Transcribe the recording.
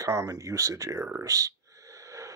common usage errors.